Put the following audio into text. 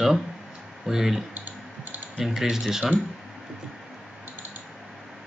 So we will increase this one.